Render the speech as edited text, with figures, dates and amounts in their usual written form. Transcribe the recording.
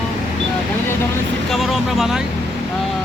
গাড়ির এই ধরনের সিট কাভারও আমরা বানাই।